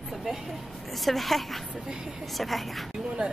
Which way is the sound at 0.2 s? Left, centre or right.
Centre.